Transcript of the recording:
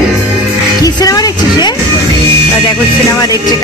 কি সিনেমা দেখছিস? দেখো সিনেমা দেখছে।